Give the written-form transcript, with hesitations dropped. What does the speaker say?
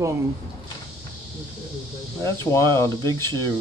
That's wild, a big shoe.